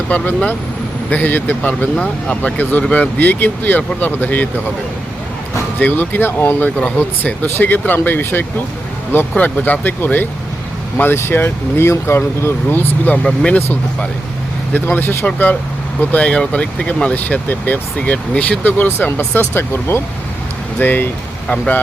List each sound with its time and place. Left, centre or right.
0.1 s speech: left
5.8 s speech: left
13.2 s speech: centre
14.7 s speech: left
16.0 s speech: centre
21.4 s speech: centre